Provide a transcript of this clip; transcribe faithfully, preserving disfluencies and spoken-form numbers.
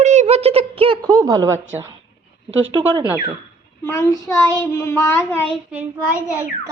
এই বাচ্চাটা কে খুব ভালো বাচ্চা, দুষ্টু করে না তো। মাংস, মাছ, ফ্রেঞ্চ ফ্রাইজ।